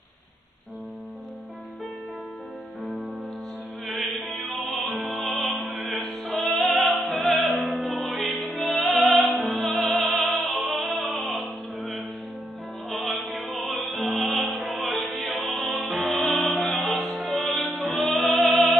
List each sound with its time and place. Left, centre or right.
3.9 s music: centre
5.6 s music: right
5.9 s opera: centre
8.5 s music: centre
12.9 s music: centre